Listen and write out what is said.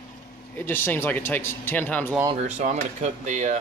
It just seems like it takes 10 times longer, so I'm going to cook the